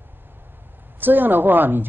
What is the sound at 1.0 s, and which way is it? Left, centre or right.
Speech, right.